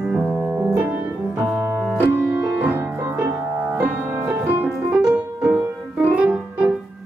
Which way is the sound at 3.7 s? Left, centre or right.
Right.